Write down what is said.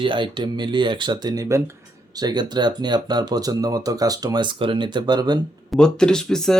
Item মিলিয়ে একসাথে নেবেন, সেক্ষেত্রে আপনি আপনার পছন্দ মতো কাস্টমাইজ করে নিতে পারবেন। 32 পিসের।